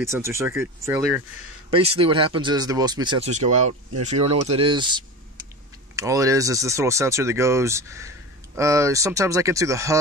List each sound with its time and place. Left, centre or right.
0.0 s speech: centre
1.7 s speech: centre